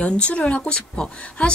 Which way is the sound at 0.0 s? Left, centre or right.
Left.